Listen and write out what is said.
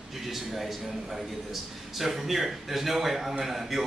Jiu-Jitsu guy is going to know how to get this. So from here, there's no way I'm going to be able